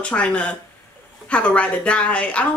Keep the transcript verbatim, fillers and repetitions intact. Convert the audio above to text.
Trying to have a ride or die. I don't.